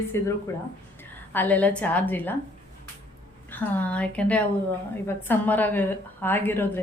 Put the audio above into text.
ಇದ್ದರೂ ಕೂಡ ಅಲ್ಲೆಲ್ಲ ಚಾರ್ಜ್ ಇಲ್ಲ. ಯಾಕೆಂದರೆ ಅವು ಇವಾಗ ಸಮ್ಮರ್ ಆಗಿರೋದ್ರಿಂದ.